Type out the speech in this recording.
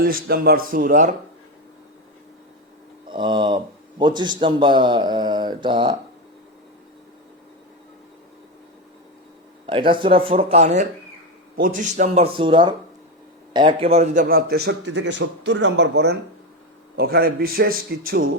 40 নম্বর সূরার 25 নম্বর, এটা সূরা ফুরকানের 25 নম্বর সূরার একেবারে যদি আপনার 63 থেকে 70 নম্বর পড়েন, ওখানে বিশেষ কিছু।